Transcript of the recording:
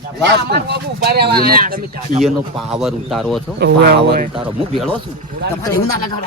વાત કહું. એનો પાવર ઉતારવો છો, પાવર ઉતારો. હું ભેળો છું, તમારે એવું ના લગાડો.